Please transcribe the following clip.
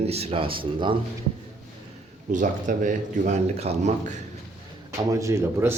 İstilasından uzakta ve güvenli kalmak amacıyla burası.